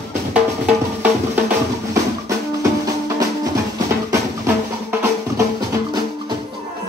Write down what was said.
(no speech)